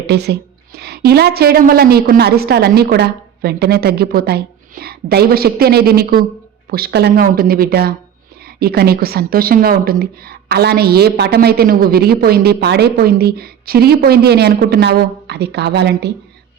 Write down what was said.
పెట్టేసే. ఇలా చేయడం వల్ల నీకున్న అరిష్టాలన్నీ కూడా వెంటనే తగ్గిపోతాయి. దైవశక్తి అనేది నీకు పుష్కలంగా ఉంటుంది బిడ్డ. ఇక నీకు సంతోషంగా ఉంటుంది. అలానే ఏ పటమైతే నువ్వు విరిగిపోయింది, పాడైపోయింది, చిరిగిపోయింది అని అనుకుంటున్నావో అది కావాలంటే